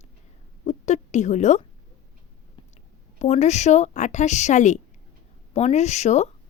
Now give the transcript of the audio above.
উত্তরটি হল 1528 সালে। 1500।